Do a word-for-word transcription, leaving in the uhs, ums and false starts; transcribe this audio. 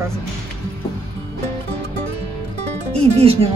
И вишня.